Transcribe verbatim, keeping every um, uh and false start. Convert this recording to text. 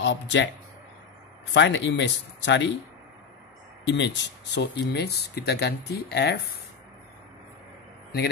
Object. Find the image. Cari image. So image kita ganti F.